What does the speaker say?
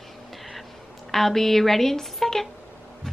I'll be ready in just a second.